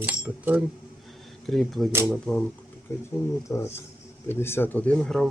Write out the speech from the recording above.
Без питань. Кріплення на планку Пікатінні. Так, 51 грам.